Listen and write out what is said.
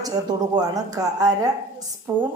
ചേർത്ത് കൊടുക്കുവാണ്. അര സ്പൂൺ.